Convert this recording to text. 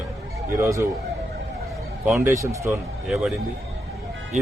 ఈరోజు foundation stone వేయబడింది.